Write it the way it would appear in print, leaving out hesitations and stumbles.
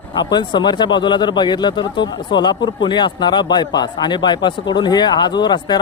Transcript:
आपण समोरच्या बाजूला जर बघितलं तर तो सोलापूर पुणे असणारा बायपास आणि बायपासकडून हा जो रस्त्यावर.